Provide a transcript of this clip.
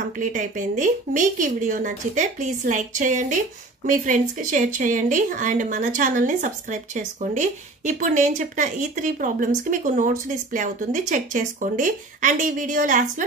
Complete అయిపోయింది. మీకు ఈ వీడియో నచ్చితే ప్లీజ్ లైక్ చేయండి, మీ ఫ్రెండ్స్కి షేర్ చేయండి అండ్ మన ఛానల్ని సబ్స్క్రైబ్ చేసుకోండి. ఇప్పుడు నేను చెప్పిన ఈ 3 ప్రాబ్లమ్స్కి మీకు నోట్స్ డిస్ప్లే అవుతుంది, చెక్ చేసుకోండి. అండ్ ఈ వీడియో లాస్ట్లో